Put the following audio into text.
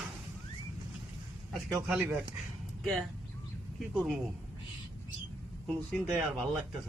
আজকেও খালি ব্যাগ। কে? কি করবো, কোনো চিন্তাই আর ভাল লাগতেছে।